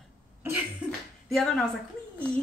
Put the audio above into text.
The other one I was like, wee.